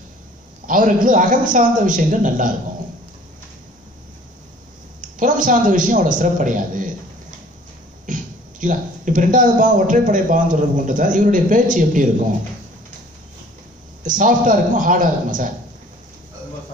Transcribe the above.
அவருக்கு அகம் சார்ந்த விஷயங்கள் நல்லா இருக்கும், புறம் சார்ந்த விஷயம் அவ்வளோ சிறப்படையாது. இல்லை, இப்போ ரெண்டாவது பாவம் ஒற்றைப்படை பாவம் தொடர்பு கொண்டதா இவருடைய பேச்சு எப்படி இருக்கும்? சாஃப்டாக இருக்குமா ஹார்டாக இருக்குமா சார்?